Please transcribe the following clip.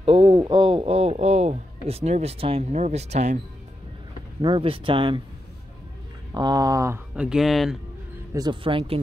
Oh, oh, oh, oh. It's nervous time, nervous time, nervous time. Again, there's a Franken.